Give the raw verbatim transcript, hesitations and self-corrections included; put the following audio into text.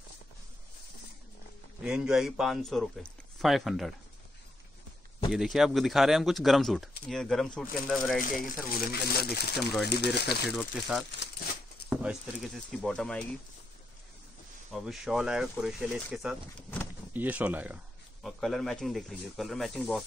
Range जो आएगी पाँच सौ रुपये, फाइव हंड्रेड। ये देखिए आपको दिखा रहे हैं हम कुछ गर्म सूट। ये गर्म सूट के अंदर वैरायटी आएगी सर, वुलन के अंदर देख सकते हैं एम्ब्रॉयडरी दे रखा है थ्रेड वर्क के साथ, और इस तरीके से इसकी बॉटम आएगी और भी शॉल आएगा क्रोशिया लेस के साथ। ये शॉल आएगा। और कलर मैचिंग देख लीजिए, कलर मैचिंग बहुत।